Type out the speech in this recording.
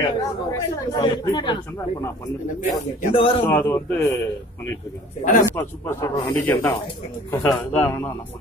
அந்த pre production தான் இப்போ நான் பண்ணிட்டு இருக்கேன். ஸோ அது வந்து பண்ணிட்டு இருக்கேன். சூப்பர் ஸ்டார் நடிகை தான், அதுதான் வேணும் நம்ம.